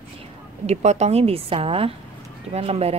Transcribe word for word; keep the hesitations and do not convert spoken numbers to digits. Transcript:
Dipotongi bisa, cuman lembaran.